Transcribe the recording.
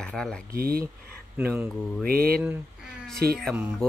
Zahra lagi nungguin si Embo.